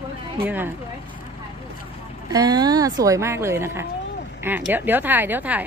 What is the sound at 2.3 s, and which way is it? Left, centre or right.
A woman's voice, centre.